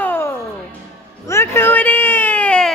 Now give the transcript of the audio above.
Look who it is!